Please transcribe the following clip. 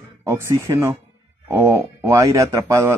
oxígeno o aire atrapado.